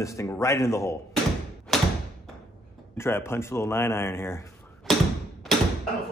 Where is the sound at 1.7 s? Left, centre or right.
Centre.